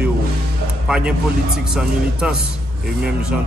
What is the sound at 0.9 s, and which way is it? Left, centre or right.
Speech, centre.